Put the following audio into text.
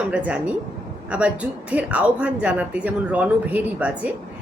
আমরা জানি। আবার যুদ্ধের আহ্বান জানাতে যেমন রণভেরী বাজে।